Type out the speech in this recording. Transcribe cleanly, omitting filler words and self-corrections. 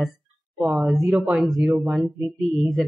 0.0133 AZ.